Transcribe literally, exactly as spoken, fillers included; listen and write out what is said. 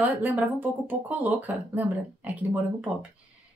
Ela lembrava um pouco o Poco Louca, lembra? É aquele morango pop.